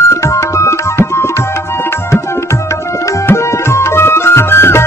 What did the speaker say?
(no speech)